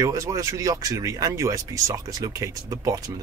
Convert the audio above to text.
As well as through the auxiliary and USB sockets located at the bottom of the